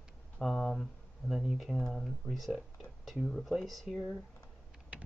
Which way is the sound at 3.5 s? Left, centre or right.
Centre.